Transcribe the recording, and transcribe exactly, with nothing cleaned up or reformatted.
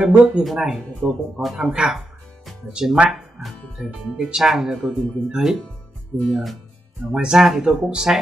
Cái bước như thế này thì tôi cũng có tham khảo ở trên mạng, à, cụ thể là những cái trang tôi tìm kiếm thấy. Thì uh, ngoài ra thì tôi cũng sẽ.